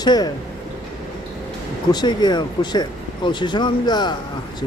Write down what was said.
고색이에요, 고색. 죄송합니다.